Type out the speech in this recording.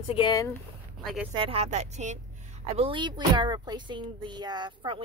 Once again, like I said, have that tint. I believe we are replacing the front